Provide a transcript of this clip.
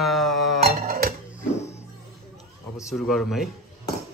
अब सुरु गरौँ है।